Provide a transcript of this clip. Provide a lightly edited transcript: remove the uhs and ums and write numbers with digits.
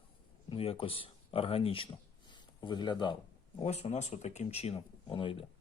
ну, якось органічно виглядало. Ось у нас отаким чином воно йде.